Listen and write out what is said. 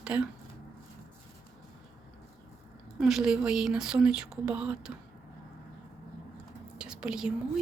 Можливо, їй на сонечку багато. Зараз польємо.